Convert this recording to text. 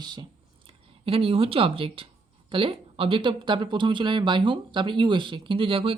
এসছে। এখানে ইউ হচ্ছে অবজেক্ট। তাহলে অবজেক্টটা তারপরে প্রথমে চলে আসবে বাই হুম, তারপরে ইউ এসছে। কিন্তু দেখো।